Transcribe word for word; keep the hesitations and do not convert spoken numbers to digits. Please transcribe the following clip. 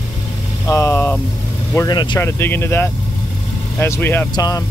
Um, we're gonna try to dig into that as we have time.